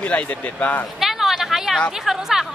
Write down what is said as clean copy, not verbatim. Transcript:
มีอะไรเด็ด ๆ บ้าง แน่นอนนะคะ อย่างที่ครุศาสตร์ของ